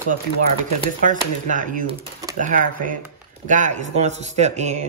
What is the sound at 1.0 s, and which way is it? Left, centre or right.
Speech, right.